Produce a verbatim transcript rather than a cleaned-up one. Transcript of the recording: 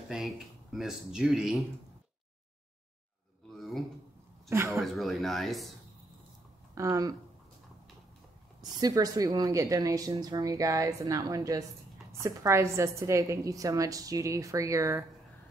Thank Miss Judy. The blue, which is always really nice. Um, super sweet when we get donations from you guys, and that one just surprised us today. Thank you so much, Judy, for your